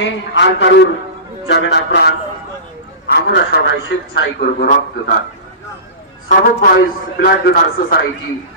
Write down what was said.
আর কারুর যাবে না প্রাণ, আমরা সবাই স্বেচ্ছায় করব রক্তদান। Suffolk boys blood donor society.